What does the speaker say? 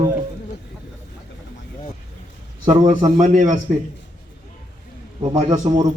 सर्व सन्मान्य व्यासपीठ व माझ्यासमोर.